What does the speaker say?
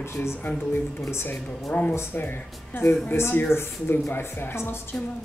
Which is unbelievable to say, but we're almost there. Yeah, this year flew by fast. Almost 2 months.